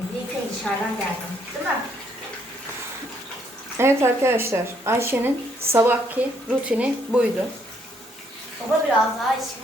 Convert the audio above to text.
İlk önce dışarıdan geldim. Değil mi? Evet arkadaşlar, Ayşe'nin sabahki rutini buydu. Baba biraz daha işim.